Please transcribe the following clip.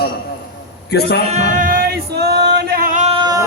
کس طرح؟